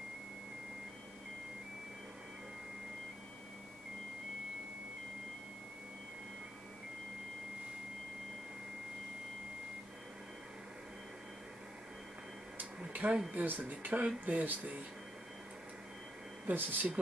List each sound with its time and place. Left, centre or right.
12.9 s a sound: right
13.3 s speech: right
16.4 s speech: right